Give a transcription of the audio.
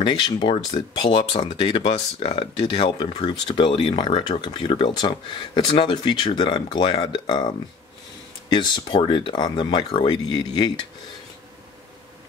Termination boards that pull-ups on the data bus did help improve stability in my retro computer build. So that's another feature that I'm glad is supported on the Micro 8088.